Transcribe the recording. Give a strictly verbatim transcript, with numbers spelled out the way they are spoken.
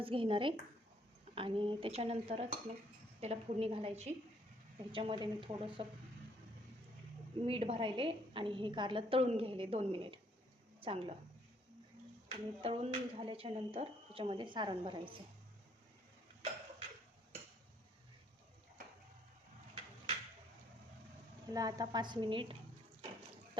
घेणार आहे आणि त्याच्यानंतरच मग त्याला फोडणी घालायची. ह्याच्यामध्ये मी थोडंसं मीठ भरायले आणि हे कारलं तळून घ्यायले दोन मिनिट चांगलं. आणि तळून झाल्याच्यानंतर त्याच्यामध्ये सारण भरायचं. ह्याला आता पाच मिनिट.